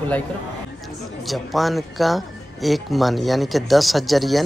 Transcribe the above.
Like करो। Japan का एक मन यानी कि 10,000 येन।